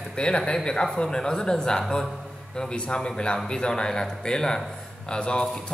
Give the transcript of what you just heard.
Thực tế là cái việc up firm này nó rất đơn giản thôi, nhưng vì sao mình phải làm video này là thực tế là do kỹ thuật.